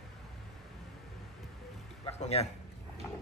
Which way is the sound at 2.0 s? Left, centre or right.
Centre.